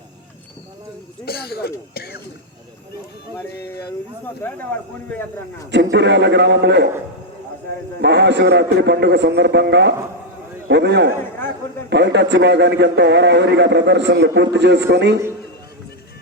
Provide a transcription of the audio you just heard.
చింతిర్యాల గ్రామంలో మహాశివరాత్రి పండుగ సందర్భంగా ఉదయం పల్టచ్చి భాగానికి ఎంతో హోరాహోరీగా ప్రదర్శనలు పూర్తి చేసుకొని.